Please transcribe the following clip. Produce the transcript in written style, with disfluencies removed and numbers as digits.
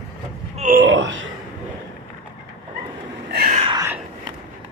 Ugh.